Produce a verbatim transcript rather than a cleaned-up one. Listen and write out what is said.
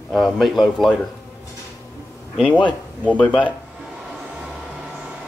uh, meatloaf later. Anyway, we'll be back.